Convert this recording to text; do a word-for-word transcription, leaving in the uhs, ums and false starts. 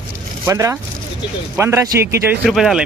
पंधरा पंधराशे एक्केचाळीस रुपये झाला.